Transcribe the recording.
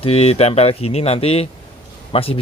Ditempel gini nanti masih